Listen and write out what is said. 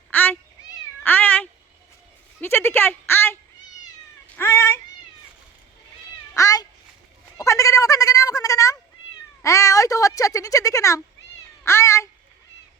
আয় আয় আয়, নিচের দিকে আয়, আয় আয় আয় আয়, ওখান থেকে নাম, ওখান থেকে নাম, ওখান থেকে নাম। হ্যাঁ ওই তো হচ্ছে, হচ্ছে, নিচের দিকে নাম, আয় আয়।